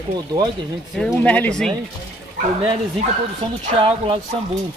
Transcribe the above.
Codó, que a gente E o Merlizinho. O Merlizinho, que é a produção do Thiago lá do Sambu.